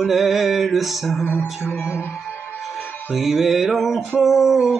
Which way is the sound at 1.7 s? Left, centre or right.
Left.